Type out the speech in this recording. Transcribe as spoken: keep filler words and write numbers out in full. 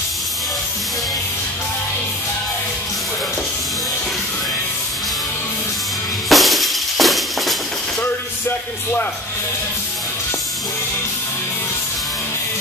thirty seconds left.